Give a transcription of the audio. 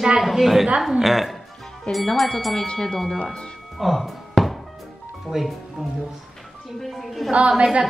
Dá muito. É. Ele não é totalmente redondo, eu acho. Ó. Foi, com Deus. Ó, mas